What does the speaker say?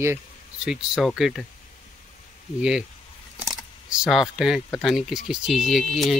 ये switch socket, ये shaft हैं, पता नहीं किस किस चीज़ ये की हैं।